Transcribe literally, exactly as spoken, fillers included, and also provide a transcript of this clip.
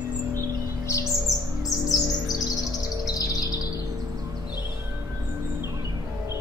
(no speech)